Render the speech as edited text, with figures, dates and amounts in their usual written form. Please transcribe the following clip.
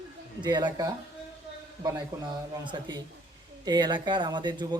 যে এলাকা বানাইকোনা, রংসাতি, এই এলাকার আমাদের যুবক।